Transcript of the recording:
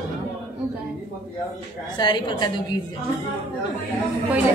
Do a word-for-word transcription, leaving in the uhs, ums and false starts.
साड़ी पर का दो गिर जाए। पहिले।